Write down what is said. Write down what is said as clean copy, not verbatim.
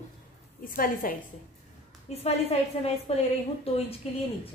इस वाली साइड से मैं इसको ले रही हूँ 2 इंच के लिए नीचे।